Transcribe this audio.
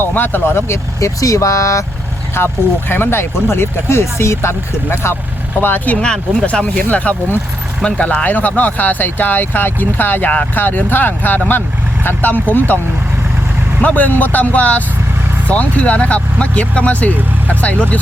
มาตลอดครับ FC ว่าถ้าปลูกให้มันได้ผลผลิตก็คือ 4 ตันขึ้นนะครับ เพราะว่าทีมงานผมก็ซ้ำเห็นแหละครับผมมันก็หลายเนาะครับเนาะค่าใส่ใจายค่ากินค่าอยากค่าเดินทางค่าน้ำมันขั้นต่ำผมต้อง มาเบิงบ่ต่ำกว่า 2 เทื่อนะครับ มาเก็บก็มาซื้อขัดใส่รถอยู่